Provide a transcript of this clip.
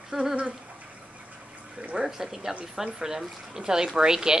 If it works, I think that'll be fun for them until they break it.